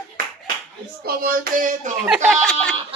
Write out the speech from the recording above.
इसको बोलते हैं धोखा.